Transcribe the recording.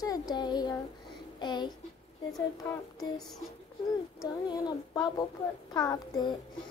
Today, this I popped this done in a bubble, but popped it.